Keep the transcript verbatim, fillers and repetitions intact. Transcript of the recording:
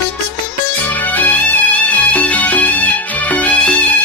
(no speech)